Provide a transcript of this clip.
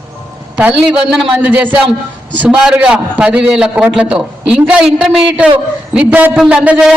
తల్లి వందనం అందజేశాం సుమారుగా 10,000 కోట్లతో. ఇంకా ఇంటర్మీడియట్ విద్యార్థులు అందజేయాలి.